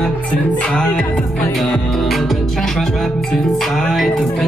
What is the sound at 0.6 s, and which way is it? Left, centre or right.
Music, centre.